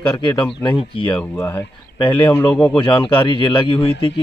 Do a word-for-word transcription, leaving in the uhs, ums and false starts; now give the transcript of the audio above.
करके डंप नहीं किया हुआ है। पहले हम लोगों को जानकारी ये लगी हुई थी कि।